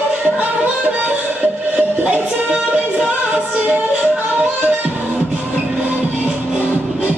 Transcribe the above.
I wanna play till I'm exhausted. I wanna.